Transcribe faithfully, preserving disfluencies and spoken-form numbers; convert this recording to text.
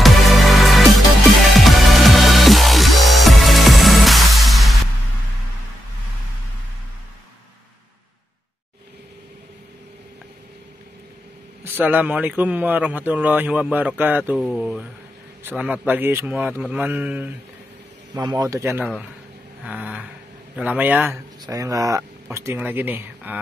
Assalamualaikum warahmatullahi wabarakatuh. Selamat pagi semua teman-teman Mamo Auto Channel. Nah, udah lama ya saya nggak posting lagi nih.